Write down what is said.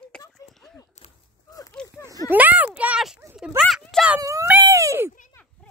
Now, guys, back to me!